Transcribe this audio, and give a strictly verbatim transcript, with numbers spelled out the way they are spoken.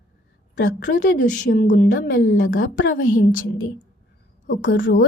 ప్రకృతి దృశ్యం గుండా మెల్లగా ప్రవహించింది. ఒక రోజు.